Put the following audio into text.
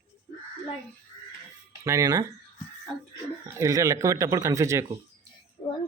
9. నైనేనా? ఇలా లెక్క పెట్టేటప్పుడు కన్ఫ్యూజ్ చేయకు. 1.